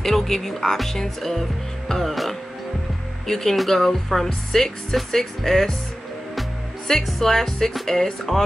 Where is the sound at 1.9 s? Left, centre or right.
Centre.